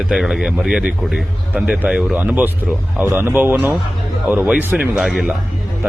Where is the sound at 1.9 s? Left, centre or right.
Centre.